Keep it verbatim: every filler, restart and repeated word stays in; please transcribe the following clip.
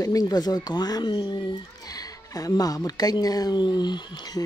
Nguyễn Minh vừa rồi có mở một kênh.